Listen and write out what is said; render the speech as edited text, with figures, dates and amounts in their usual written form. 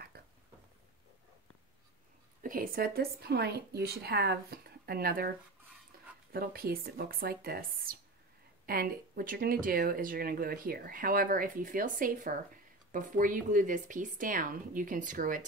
Okay, so at this point you should have another little piece that looks like this. And what you're going to do is you're going to glue it here. However, if you feel safer, before you glue this piece down, you can screw it.